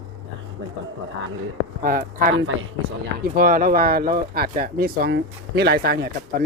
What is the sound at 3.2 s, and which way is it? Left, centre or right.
Speech, right.